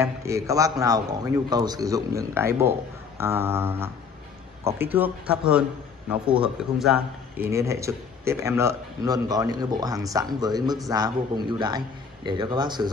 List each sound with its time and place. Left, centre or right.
0.0 s a man's voice: centre